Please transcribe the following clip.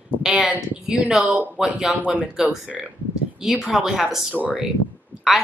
And you know what young women go through. You probably have a story. I